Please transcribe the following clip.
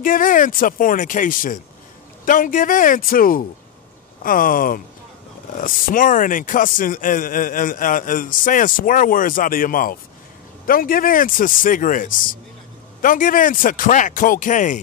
Give in to fornication. Don't give in to swearing and cussing and saying swear words out of your mouth. Don't give in to cigarettes. Don't give in to crack cocaine.